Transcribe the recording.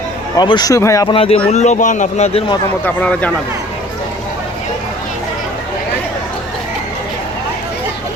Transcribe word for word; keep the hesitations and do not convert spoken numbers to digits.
অবশ্যই ভাই আপনাদের মূল্যবান আপনাদের মতামত আপনারা জানাবেন।